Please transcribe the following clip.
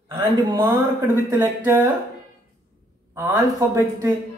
And marked with letter alphabet.